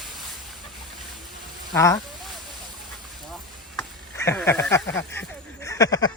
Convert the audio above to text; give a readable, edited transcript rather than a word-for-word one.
Ha?